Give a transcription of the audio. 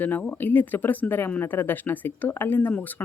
ನಾವು ಇಲ್ಲಿ ತ್ರಿಪುರ ಸುಂದರಿ ಅಮ್ಮನ ಹತ್ರ ದರ್ಶನ ಸಿಕ್ತು. ಅಲ್ಲಿಂದ ಮುಗಿಸ್ಕೊಂಡು.